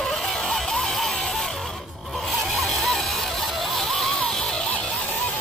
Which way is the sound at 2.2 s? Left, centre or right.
Centre.